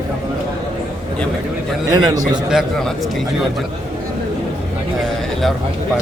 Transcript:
ഞാനൊരു മ്യൂസിക് ഡയറക്ടറാണ്, സ്കിൽജു അർജുൻ. എല്ലാവർക്കും.